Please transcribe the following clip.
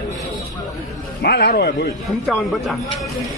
માલ હારો હે ભાઈ. 55 50.